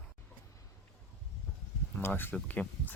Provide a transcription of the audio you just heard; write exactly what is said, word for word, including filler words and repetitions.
Наслідки.